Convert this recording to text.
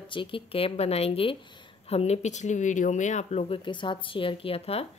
बच्चे की कैप बनाएंगे। हमने पिछली वीडियो में आप लोगों के साथ शेयर किया था।